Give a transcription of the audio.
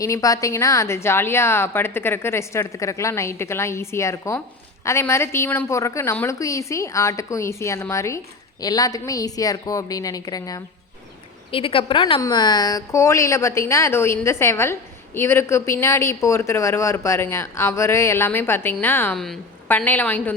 இனி பார்த்தீங்கன்னா அது ஜாலியாக படுத்துக்கிறதுக்கு, ரெஸ்ட் எடுத்துக்கிறதுக்கெலாம் நைட்டுக்கெல்லாம் ஈஸியாக இருக்கும். அதே மாதிரி தீவனம் போடுறதுக்கு நம்மளுக்கும் ஈஸி, ஆட்டுக்கும் ஈஸி. அந்த மாதிரி எல்லாத்துக்குமே ஈஸியாக இருக்கும் அப்படின்னு நினைக்கிறேங்க. இதுக்கப்புறம் நம்ம கோழியில் பார்த்திங்கன்னா அதோ இந்த சேவல், இவருக்கு பின்னாடி இப்போ ஒருத்தர் வருவார் பாருங்க. அவர் எல்லாமே பார்த்திங்கன்னா பண்ணையில் வாங்கிட்டு.